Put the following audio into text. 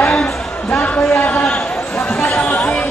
जहाँ कोई ऐसा।